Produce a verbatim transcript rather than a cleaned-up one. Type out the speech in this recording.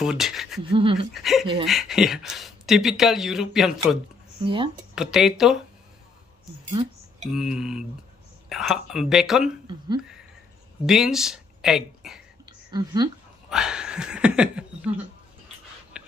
Food. Yeah. Yeah. Typical European food. Yeah. Potato, mm, ha- bacon, beans, egg.